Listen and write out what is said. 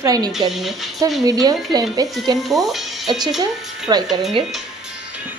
Fry नहीं करनी है। तो मीडियम फ्लेम पे चिकन को अच्छे से फ्राई करेंगे।